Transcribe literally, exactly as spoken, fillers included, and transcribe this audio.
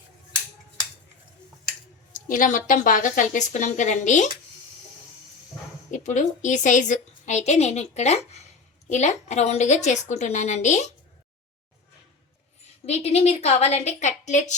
ఇలా మొత్తం బాగా కలిపేసుకున్నాం కదండి. ఇప్పుడు ఈ సైజు అయితే నేను ఇక్కడ ఇలా రౌండ్గా చేసుకుంటున్నానండి. వీటిని మీరు కావాలంటే కట్లెట్.